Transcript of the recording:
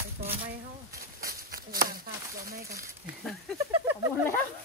ไปต่อไม้เฮา ไปสร้างภาพต่อไม้กัน เอาหมดแล้ว